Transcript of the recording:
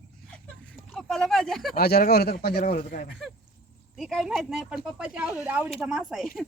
पप्पाला माझ्या. आजाला गावलं का पंजाला गावलं काय? ते काय माहित नाही, पण पप्पाच्या आवडीचा मासा आहे.